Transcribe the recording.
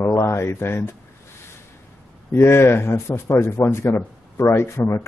a lathe. And yeah, I suppose if one's going to break from a